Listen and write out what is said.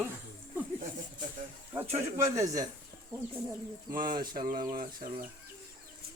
Kaç çocuk var teyze? 10 tane. Maşallah maşallah.